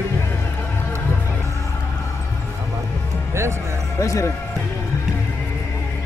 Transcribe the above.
பேசுறேன்.